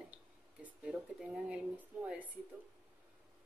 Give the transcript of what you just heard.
Que espero que tengan el mismo éxito.